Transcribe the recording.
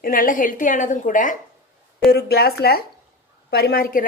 இது நல்ல ஹெல்த்தியானதும் கூட. ஒரு கிளாஸில் பரிமாறிக்கிற.